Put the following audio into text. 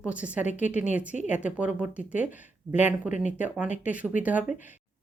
প্রসেসরে কেটে নিয়েছি, এতে পরবর্তীতে ব্লেন্ড করে নিতে অনেকটাই সুবিধা হবে।